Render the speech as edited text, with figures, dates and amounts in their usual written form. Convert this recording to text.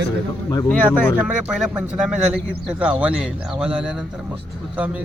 नाही, आता याच्यामध्ये पहिला पंचनामे झाले की त्याचा अहवाल येईल. अहवाल आल्यानंतर मग पुढचा आम्ही.